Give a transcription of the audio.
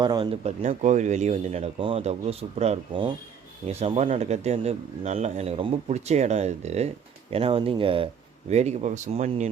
வாரம் வந்து பார்த்திங்கன்னா கோவில் வெளியே வந்து நடக்கும். அது அவ்வளோ சூப்பராக இருக்கும். இங்கே சம்பாரம் நடக்கிறதே வந்து நல்லா எனக்கு ரொம்ப பிடிச்ச இடம் இது. ஏன்னா வந்து இங்கே வேடிக்கை பார்க்க சும்மா.